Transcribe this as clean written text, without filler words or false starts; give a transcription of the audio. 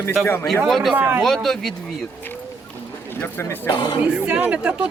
І водовідвід. Як це місцями? Місцями, та тут.